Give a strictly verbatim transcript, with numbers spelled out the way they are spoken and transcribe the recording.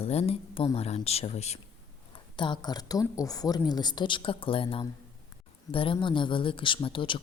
Зелений, помаранчевий. Та картон у формі листочка клена. Беремо невеликий шматочок.